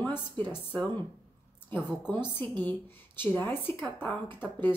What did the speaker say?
A aspiração, eu vou conseguir tirar esse catarro que está preso.